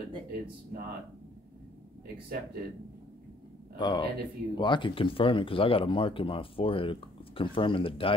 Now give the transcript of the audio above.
It's not accepted. Oh, And if you... Well, I can confirm it because I got a mark in my forehead confirming the